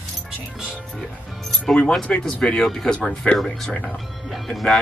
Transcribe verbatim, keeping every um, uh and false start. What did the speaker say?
Changed. Yeah. But we wanted to make this video because we're in Fairbanks right now. Yeah. And that